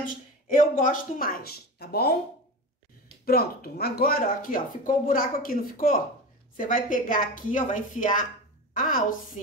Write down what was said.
Eu gosto mais, tá bom? Pronto, turma. Agora, ó, aqui, ó, ficou o buraco aqui, não ficou? Você vai pegar aqui, ó, vai enfiar a alcinha.